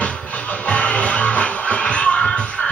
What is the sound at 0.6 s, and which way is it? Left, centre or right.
Music, left.